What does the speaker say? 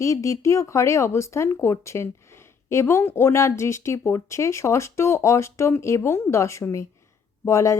দ্বিতীয় ঘরে অবস্থান করছেন এবং ওনার দৃষ্টি পড়ছে ষষ্ঠ, অষ্টম এবং দশমে। বলা।